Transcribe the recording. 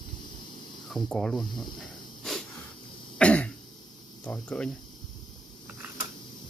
Không có luôn. To cỡ nhé.